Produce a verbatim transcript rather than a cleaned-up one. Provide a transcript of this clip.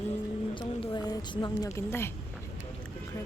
정도의 중앙역인데.